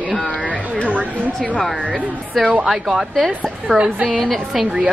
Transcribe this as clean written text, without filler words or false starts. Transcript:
We are working too hard. So I got this frozen sangria.